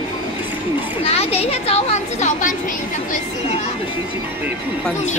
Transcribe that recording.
来，等一下召唤至少半圈以上最死了啦。半圈。